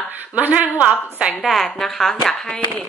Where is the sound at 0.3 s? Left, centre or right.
Right.